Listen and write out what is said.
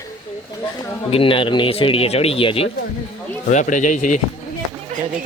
ગિરનારની સીડીએ ચડી ગયા છીએ. હવે આપણે જઈએ છીએ. ક્યાં જઈએ?